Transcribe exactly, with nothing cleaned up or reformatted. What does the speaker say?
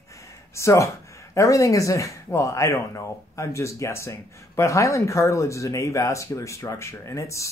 So everything is in, well, I don't know. I'm just guessing. But hyaline cartilage is an avascular structure, and it's